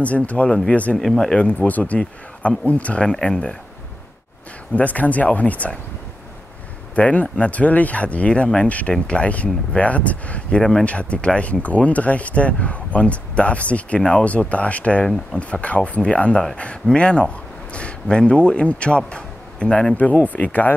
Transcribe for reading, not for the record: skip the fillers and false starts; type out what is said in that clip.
Sind toll und wir sind immer irgendwo so die am unteren Ende. Und das kann es ja auch nicht sein. Denn natürlich hat jeder Mensch den gleichen Wert, jeder Mensch hat die gleichen Grundrechte und darf sich genauso darstellen und verkaufen wie andere. Mehr noch, wenn du im Job, in deinem Beruf, egal